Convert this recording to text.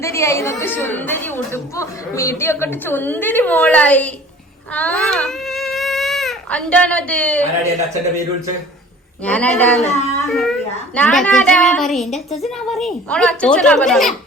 സുന്ദരിയായി നോക്ക്, സുന്ദരി ഉടുപ്പും മീട്ടിയൊക്കെ ഇട്ട് സുന്ദരി മോളായി. ആ, എന്താണത്? ആരാടി എന്റെ അച്ഛന്റെ പേര് വിളിച്ചത്? ഞാനാടാന്ന്. ഞാനാടാ. എന്റെ അച്ഛനാ പറയും. മോളെ അച്ഛനാ പറ.